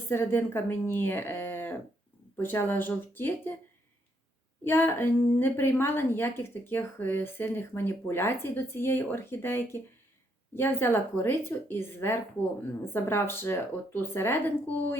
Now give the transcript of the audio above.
Серединка мені почала жовтіти. Я не приймала ніяких таких сильних маніпуляцій до цієї орхідейки. Я взяла корицю і зверху, забравши оту серединку,